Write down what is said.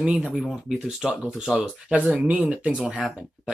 Mean that we won't go through struggles. That doesn't mean that things won't happen. But